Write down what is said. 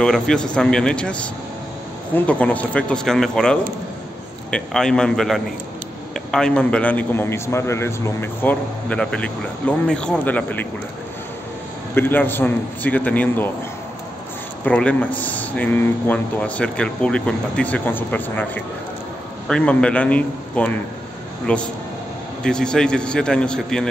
Coreografías están bien hechas, junto con los efectos que han mejorado. Iman Vellani. Iman Vellani como Miss Marvel es lo mejor de la película. Lo mejor de la película. Brie Larson sigue teniendo problemas en cuanto a hacer que el público empatice con su personaje. Iman Vellani, con los 16, 17 años que tiene,